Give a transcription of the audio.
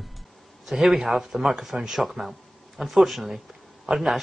So here we have the microphone Shockmount. Unfortunately, I didn't actually